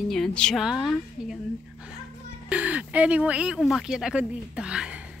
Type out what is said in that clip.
Yan siya. Yan. Anyway, umakyat ako dito.